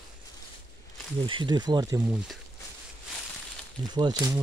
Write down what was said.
El și de foarte mult. De foarte mult.